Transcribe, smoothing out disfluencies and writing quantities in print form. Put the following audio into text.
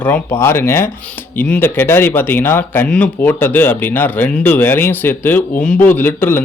பாருங்கள், இந்த கெடாரி பார்த்தீங்கன்னா கன்று போட்டது அப்படின்னா ரெண்டு வேளையும் சேர்த்து 9 லிட்டர்லேருந்து.